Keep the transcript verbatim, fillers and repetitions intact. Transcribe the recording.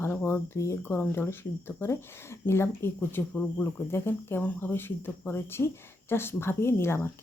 ভালো করে ধুয়ে গরম জলে সিদ্ধ করে নিলাম এই কচু ফুলগুলোকে। দেখেন কেমনভাবে সিদ্ধ করেছি, জাস্ট ভাবিয়ে নিলাম আর কি।